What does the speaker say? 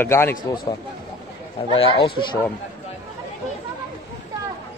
Gar nichts los war. Er war ja ausgestorben.